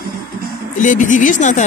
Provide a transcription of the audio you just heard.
Лебеди, видишь, Наталья?